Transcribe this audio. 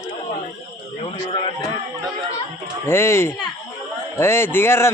ఏయ్ ఏయ్ దిగర్రా.